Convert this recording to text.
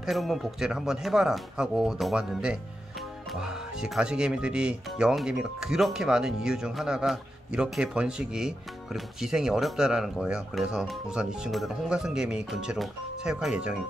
페로몬 복제를 한번 해봐라 하고 넣어봤는데, 와, 이 가시개미들이 여왕개미가 그렇게 많은 이유 중 하나가 이렇게 번식이 그리고 기생이 어렵다라는 거예요. 그래서 우선 이 친구들은 홍가슴개미 군체로 사육할 예정이고.